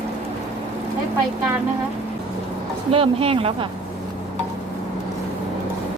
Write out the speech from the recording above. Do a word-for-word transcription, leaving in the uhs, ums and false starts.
ใช้ไฟกลางนะคะ เริ่มแห้งแล้วค่ะ